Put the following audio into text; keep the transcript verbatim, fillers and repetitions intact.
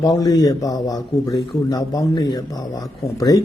ပေါင်းလေးရဲ့ပါဝါကို brake ကိုနောက်ပေါင်းနှစ်ရဲ့ပါဝါခွန် brake။